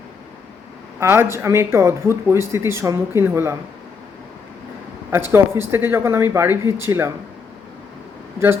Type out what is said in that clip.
আজ আমি একটা অদ্ভুত পরিস্থিতির সম্মুখীন হলাম। আজকে অফিস থেকে যখন আমি বাড়ি ফিরছিলাম, জাস্ট।